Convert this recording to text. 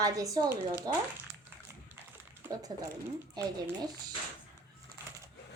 İfadesi oluyordu. Bu tadalım. Erimiş.